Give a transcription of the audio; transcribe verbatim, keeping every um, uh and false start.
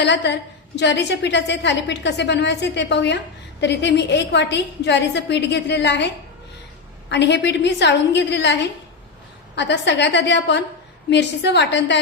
चला तर ज्वारीच्या पिठाचे थालीपीठ कसे बनवायचे ते पाहूया. तर इथे मी एक वाटी ज्वारीचं पीठ घेतलेलं आहे आणि हे पीठ मी चाळून घेतलेलं आहे. आता सगळ्यात आधी आपण मिरचीचं वाटण तयार.